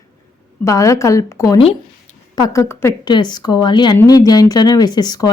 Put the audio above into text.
బాగా కలుపుకొని పక్కకు పెట్టేసుకోవాలి. అన్నీ దీంట్లోనే వేసేసుకోవాలి.